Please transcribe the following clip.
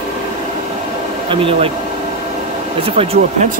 I mean, like, as if I drew a pencil.